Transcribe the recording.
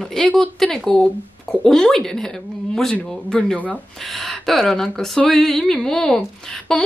英語ってね、こう重いんだよね、文字の分量が。だから、なんかそういう意味も、まあ、